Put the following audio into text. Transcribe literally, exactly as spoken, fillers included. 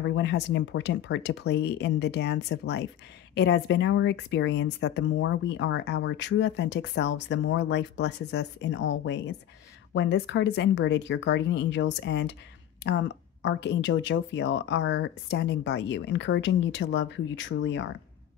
Everyone has an important part to play in the dance of life. It has been our experience that the more we are our true authentic selves, the more life blesses us in all ways. When this card is inverted, your guardian angels and um, Archangel Jophiel are standing by you, encouraging you to love who you truly are.